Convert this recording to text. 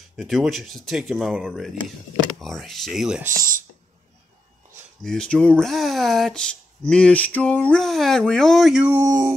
Do what you just take him out already. All right, say less. Mr. Rats, Mr. Rat, where are you?